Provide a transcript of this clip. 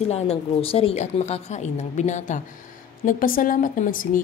Sila ng grocery at makakain ng binata. Nagpasalamat naman si